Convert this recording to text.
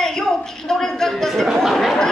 よう聞き取れんかったって。